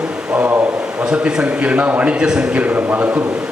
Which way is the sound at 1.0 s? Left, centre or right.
Centre.